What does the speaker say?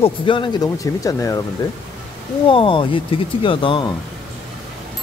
이거 구경하는 게 너무 재밌지 않나요, 여러분들? 우와, 얘 되게 특이하다.